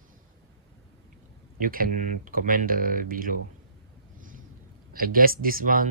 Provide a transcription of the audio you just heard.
You can comment below. I guess this one.